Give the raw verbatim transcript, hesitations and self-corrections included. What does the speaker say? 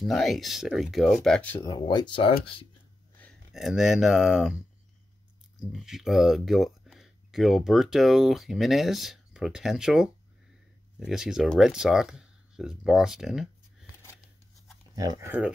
Nice. There we go. Back to the White Sox. And then uh, uh, Gil Gilberto Jimenez, potential. I guess he's a Red Sox. This is Boston. Haven't heard of